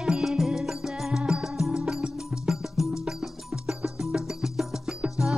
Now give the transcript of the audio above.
Resah.